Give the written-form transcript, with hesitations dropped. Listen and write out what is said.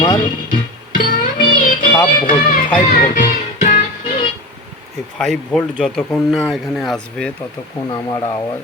আমার half volt, 5 volt. এই 5 volt যতক্ষণ না এখানে আসবে ততক্ষণ আমার আওয়াজ।